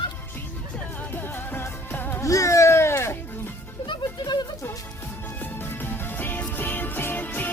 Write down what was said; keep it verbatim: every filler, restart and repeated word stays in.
예! 핸드폰 찍어, 핸드폰.